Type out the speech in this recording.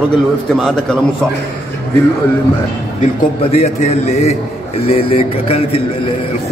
الراجل اللي وقفت معاه ده كلامه صح. دي الكوبه ديت هي اللي إيه اللي كانت.